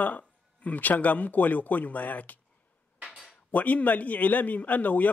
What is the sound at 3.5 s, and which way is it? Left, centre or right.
Speech, left.